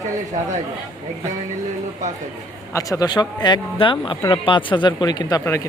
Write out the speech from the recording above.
7,000, একদমে নিলে হলো 5,000। আচ্ছা দর্শক, একদম আপনারা 5,000 করে কিন্তু আপনারা।